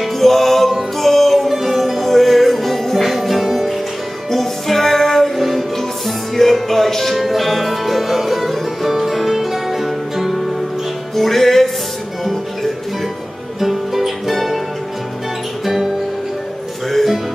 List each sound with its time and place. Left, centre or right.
0.0 s music: centre
11.1 s music: centre
13.6 s music: centre